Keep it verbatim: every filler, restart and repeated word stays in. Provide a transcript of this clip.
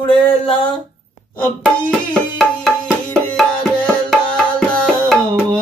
उड़ेला अबीर अरे लाला।